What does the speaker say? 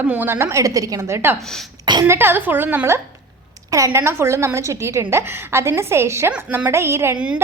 മൂന്നെണ്ണം എടുത്തിരിക്കുന്നത് കേട്ടോ. എന്നിട്ട് അത് ഫുള്ളും നമ്മൾ രണ്ടെണ്ണം ഫുള്ള് നമ്മൾ ചുറ്റിയിട്ടുണ്ട്. അതിന് ശേഷം നമ്മുടെ ഈ രണ്ട്